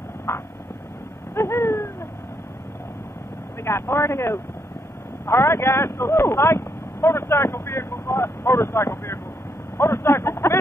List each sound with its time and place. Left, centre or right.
0.3 s vehicle: left
1.3 s a sound: left
3.6 s speech: left